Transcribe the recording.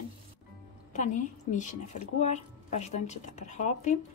Tani mishin e fërguar, vazhdojmë që ta përhapim.